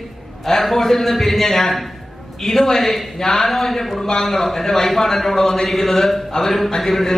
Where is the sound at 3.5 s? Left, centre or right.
Centre.